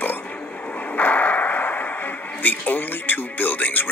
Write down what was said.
The only two buildings.